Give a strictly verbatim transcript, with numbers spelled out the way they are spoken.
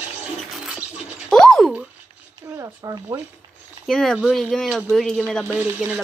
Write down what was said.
Ooh! Give me that star, boy. Give me the booty, give me the booty, give me the booty, give me the